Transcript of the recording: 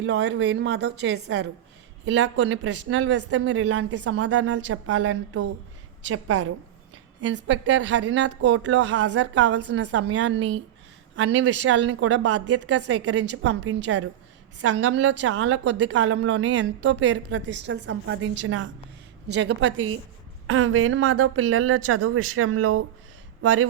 Lawyer Venumadhav చేశారు. ఇలా కొన్ని ప్రశ్నలు వేస్తే మీరు ఇలాంటి సమాధానాలు చెప్పాలంటూ చెప్పారు. ఇన్స్పెక్టర్ హరినాథ్ కోర్టులో హాజరు కావాల్సిన సమయాన్ని, అన్ని విషయాల్ని కూడా బాధ్యతగా సేకరించి పంపించారు. సంఘంలో చాలా కొద్ది కాలంలోనే ఎంతో పేరు ప్రతిష్టలు సంపాదించిన జగపతి వేణుమాధవ్ పిల్లల చదువు విషయంలో వారి